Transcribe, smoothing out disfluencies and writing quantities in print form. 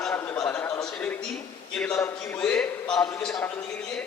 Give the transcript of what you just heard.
হতে পারে না, তাহলে সে ব্যক্তি কেবলামুখী হয়ে পা দুটিকে সামনের দিকে দিয়ে।